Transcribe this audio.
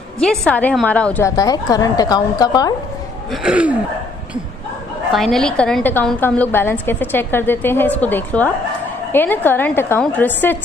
ये सारे हमारा हो जाता है करंट अकाउंट का part. Finally current account का हम लोग बैलेंस कैसे चेक कर देते हैं, इसको देख लो आप। In current account receipts.